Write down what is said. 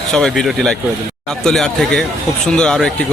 সবাই ভিডিওটি লাইক করে দিন। গাবতলী হাট থেকে খুব সুন্দর আরো একটি।